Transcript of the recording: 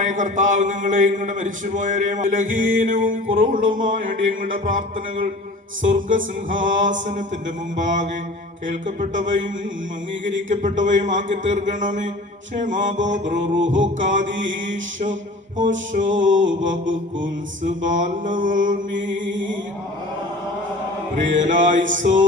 കർത്താവ് നിങ്ങളെ നിങ്ങളുടെ മരിച്ചുപോയവരെയും ബലഹീനവും കുറവുള്ളതുമായ അടിയങ്ങളുടെ പ്രാർത്ഥനകൾ സ്വർഗസിംഹാസനത്തിന്റെ മുമ്പാകെ കേൾക്കപ്പെട്ടവയും അംഗീകരിക്കപ്പെട്ടവയും ആക്കി തീർക്കണമേ. ക്ഷമാബോ പ്രിയലായിസോ.